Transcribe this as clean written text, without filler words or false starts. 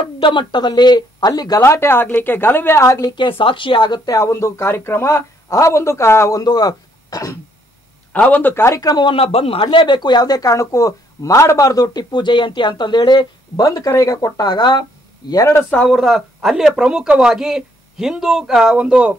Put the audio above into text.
ದೊಡ್ಡ ಮಟ್ಟದಲ್ಲಿ ಅಲ್ಲಿ ಗಲಾಟೆ ಆಗ್ಲಿಕ್ಕೆ, ಗಲಭೆ ಆಗ್ಲಿಕ್ಕೆ ಸಾಕ್ಷಿ ಆಗುತ್ತೆ ಆ ಒಂದು ಕಾರ್ಯಕ್ರಮ. ಆ ಒಂದು ಕಾರ್ಯಕ್ರಮವನ್ನ ಬಂದ್ ಮಾಡಲೇಬೇಕು, ಯಾವುದೇ ಕಾರಣಕ್ಕೂ ಮಾಡಬಾರ್ದು ಟಿಪ್ಪು ಜಯಂತಿ ಅಂತಂದೇಳಿ ಬಂದ್ ಕರೆಗೆ ಕೊಟ್ಟಾಗ 2000 ಅಲ್ಲಿ ಪ್ರಮುಖವಾಗಿ ಹಿಂದೂ ಒಂದು.